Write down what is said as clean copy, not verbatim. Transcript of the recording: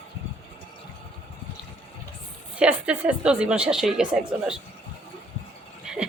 শেষতে শেষতেও জীবন শেষ হয়ে গেছে একজনের।